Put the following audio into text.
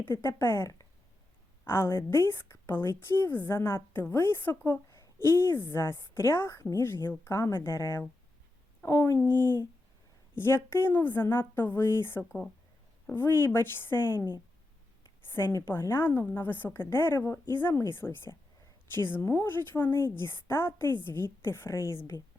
Тепер? Але диск полетів занадто високо і застряг між гілками дерев. О, ні, я кинув занадто високо. Вибач, Семі. Семі поглянув на високе дерево і замислився, чи зможуть вони дістати звідти фризбі.